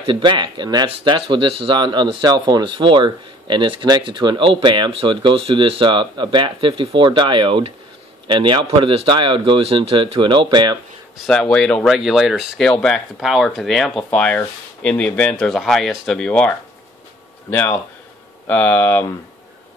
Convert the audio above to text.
Back, and that's what this is on the cell phone is for, and it's connected to an op amp, so it goes through this a BAT54 diode, and the output of this diode goes into an op amp, so that way it'll regulate or scale back the power to the amplifier in the event there's a high SWR. Now,